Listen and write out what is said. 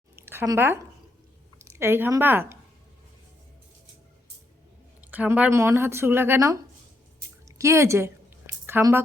খাম্বা, এই খাম্বা, খাম্বার মন হাত শুকলা কেন? কি হয়েছে খাম্বা?